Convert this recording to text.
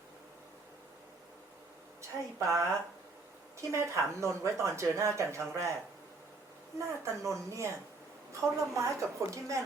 ใช่ป๊า ที่แม่ถามนนท์ไว้ตอนเจอหน้ากันครั้งแรก หน้าตานนท์เนี่ยเขาละม้ายกับคนที่แม่